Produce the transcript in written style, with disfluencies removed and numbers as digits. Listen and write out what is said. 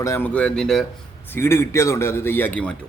അവിടെ നമുക്ക് ഇതിന്റെ സീഡ് കിട്ടിയതുകൊണ്ട് അത് തയ്യാക്കി മാറ്റും.